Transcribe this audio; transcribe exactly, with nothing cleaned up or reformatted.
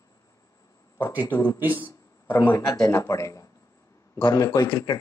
Forty two rupees हर महीना देना पड़ेगा। घर में कोई क्रिकेट।